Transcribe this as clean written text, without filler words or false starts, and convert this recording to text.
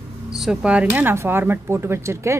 So பாருங்கள், நான் format போட்டு வச்சுருக்கேன்.